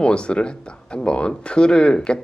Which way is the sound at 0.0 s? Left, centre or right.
Left.